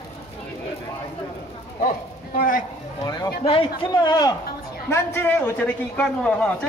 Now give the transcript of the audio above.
好，过来，来，这马吼，咱这个有一个机关有无吼？这。